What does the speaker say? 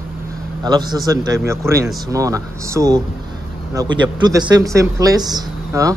Alafu sasa ni time ya kurinse, unaona? So nakuja to the same place, huh?